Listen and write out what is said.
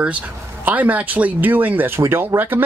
I'm actually doing this. We don't recommend.